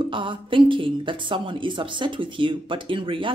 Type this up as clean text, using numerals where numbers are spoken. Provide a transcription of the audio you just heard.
You are thinking that someone is upset with you, but in reality,